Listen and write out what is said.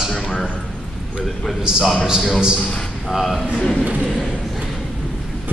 Or with his soccer skills.